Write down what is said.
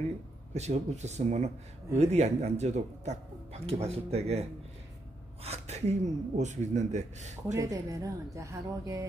것이 없었으면 어디 앉아도 딱 밖에 봤을 때에 확 트인 모습이 있는데. 고래 되면은 이제 한옥에.